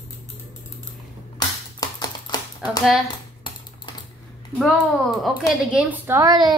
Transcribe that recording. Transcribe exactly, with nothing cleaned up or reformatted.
Okay. Bro, okay, the game started.